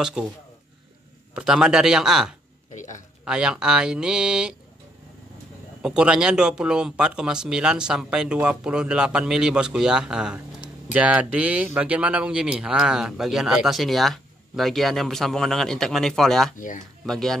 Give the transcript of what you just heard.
Bosku. Pertama dari yang A. Dari A. Yang A ini ukurannya 24,9 sampai 28 mili bosku ya. Nah, jadi bagian mana Bung Jimmy? Nah, bagian atas ini ya. Bagian yang bersambungan dengan intake manifold ya. Ya. Bagian